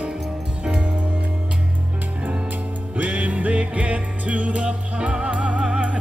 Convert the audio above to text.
When they get to the part.